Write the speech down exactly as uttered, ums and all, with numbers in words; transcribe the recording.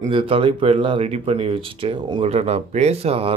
இந்த தலைப்பை எல்லாம் ரெடி பண்ணி வச்சுட்டு உங்கள்கிட்ட நான் பேச ஆரம்பிச்சேன்.